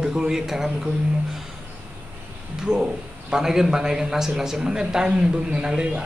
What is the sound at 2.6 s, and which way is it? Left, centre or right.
Speech, centre.